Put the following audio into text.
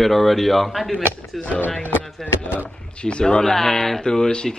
Already, y'all. I do miss it too. So, I'm not even gonna tell you. Yep. She used to run her hand through it. She